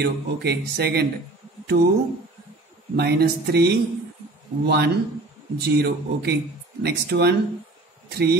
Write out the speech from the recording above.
Okay, second 2 minus 3 1 0. Okay, next one 3.